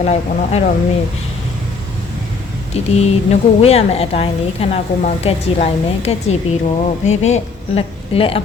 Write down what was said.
လိုက်ပေါ့နော်။အဲ့တော့မင်းဒီငကိုဝေးရမယ့်အတိုင်းလေးခန္ဓာကိုယ်မှာကပ်ကြည့်လိုက်မယ်။ကပ်ကြည့်ပြီးတော့ဘယ်ဘက်လက်လက်။